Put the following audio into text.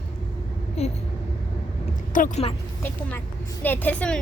그렇구만. 됐구만. 네, 됐으면.